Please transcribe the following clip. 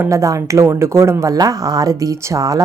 ఉన్న దాంట్లో వండుకోవడం వల్ల ఆరది చాలా.